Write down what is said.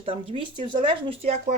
Там 200, в залежності, як ваш.